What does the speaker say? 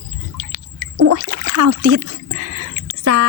โอ้ย เท้าติด สา